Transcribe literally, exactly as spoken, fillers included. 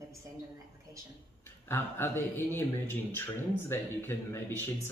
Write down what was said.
Maybe send in an application. Um, are there any emerging trends that you can maybe shed